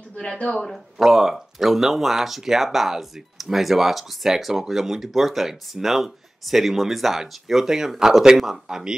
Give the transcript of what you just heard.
Duradouro? Ó, eu não acho que é a base, mas eu acho que o sexo é uma coisa muito importante. Senão, seria uma amizade. Eu tenho uma amiga.